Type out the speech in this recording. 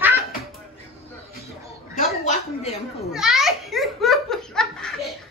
Double wash them damn clothes.